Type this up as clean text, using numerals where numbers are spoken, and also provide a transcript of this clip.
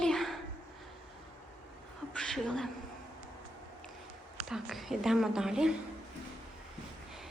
Обшили. Так, йдемо далі.